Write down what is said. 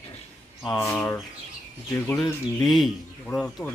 আর যেগুলি নেই, ওরা তো।